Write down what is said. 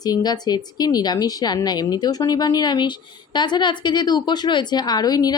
চিচিঙ্গা ছেচকি নিরামিষ রান্না, এমনিতেও শনিবার নিরামিষ, তাছাড়া আজকে যেহেতু উপোস রয়েছে আরোই।